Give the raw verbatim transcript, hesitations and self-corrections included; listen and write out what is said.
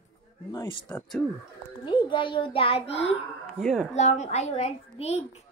Nice tattoo. Big are you, Daddy? Yeah. Long are you and big?